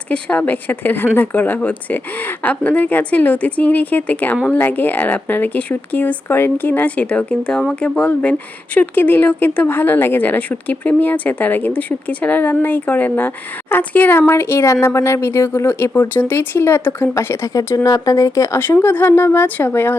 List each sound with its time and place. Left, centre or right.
0.1 s speech: centre
17.2 s speech: left
18.9 s speech: left